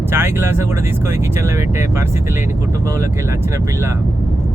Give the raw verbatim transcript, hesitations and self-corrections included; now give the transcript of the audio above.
చాయ్ glass కూడా తీసుకొని కిచెన్లో పెట్టే పరిస్థితి లేని కుటుంబంలోకి వెళ్ళి వచ్చిన పిల్ల.